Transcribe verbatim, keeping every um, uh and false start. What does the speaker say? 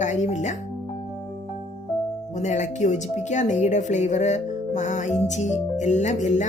കാര്യമില്ല. ഒന്ന് ഇളക്കി യോജിപ്പിക്കുക. നെയ്യുടെ ഫ്ലേവർ, ഇഞ്ചി എല്ലാം എല്ലാ.